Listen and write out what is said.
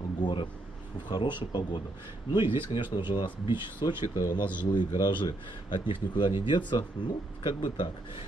Горы в хорошую погоду. Ну и здесь, конечно же, у нас бич Сочи, это у нас жилые гаражи. От них никуда не деться, ну, как бы так.